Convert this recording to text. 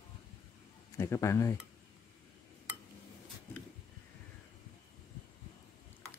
Này các bạn ơi.